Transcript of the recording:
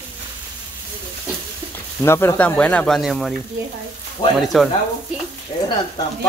No, pero están buenas, Vania Marisol. Sí.